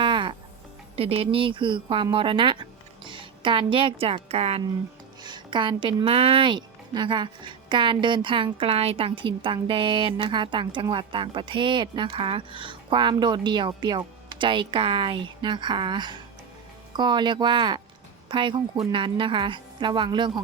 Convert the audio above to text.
า The Death นี่คือความมรณะ การแยกจากกัน การเป็นม่ายนะคะ การเดินทางไกลต่างถิ่นต่างแดนนะคะ ต่างจังหวัดต่างประเทศนะคะ ความโดดเดี่ยวเปี่ยวใจกายนะคะ ก็เรียกว่าไพ่ของคุณนั้นนะคะ ระวังเรื่องของ